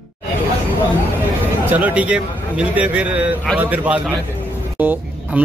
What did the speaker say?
चलो ठीक है, मिलते हैं फिर थोड़ा देर बाद में। तो हम।